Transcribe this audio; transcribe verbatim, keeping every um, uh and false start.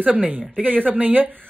सब नहीं है, ठीक है, ये सब नहीं है।